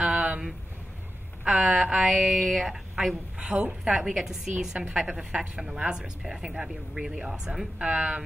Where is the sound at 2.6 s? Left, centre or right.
Centre.